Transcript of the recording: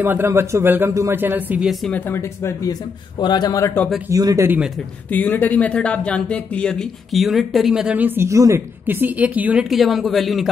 मातरम बच्चों, welcome to my channel CBSE mathematics by PSM। और आज हमारा topic unitary method. तो यूनिटरी मेथड आप जानते हैं क्लियरली कि unitary method means unit, किसी एक यूनिट की जब हमको वैल्यू।